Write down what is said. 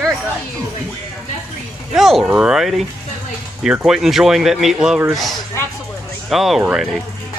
Very good. Alrighty. You're quite enjoying that, meat lovers? Absolutely. Alrighty.